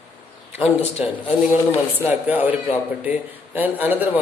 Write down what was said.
Understand. അത് നിങ്ങളൊന്ന് മനസ്സിലാക്കുക ആ ഒരു property. And another.